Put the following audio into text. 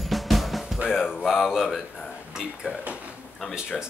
Play a Lyle Lovett deep cut. Let me stress.